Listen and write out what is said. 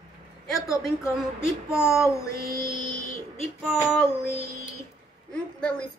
Eu tô brincando de poli, de poli. Que delícia.